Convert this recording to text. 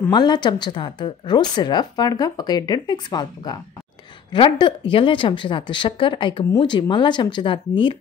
ಮಲ್ಲ ಚಮಚದಾತ್ rose syrup ಪಾಡ್ಗ ಬೊಕ ಎಡ್ಡೆಡ್ mix ಮಲ್ಪುಗ. ರಡ್ಡ್ ಎಲ್ಯ ಚಮಚದಾತ್ ಸಕ್ಕರ್ ಐಕ್ ಮೂಜಿ ಮಲ್ಲ ಚಮಚದಾತ್ ನೀರ್.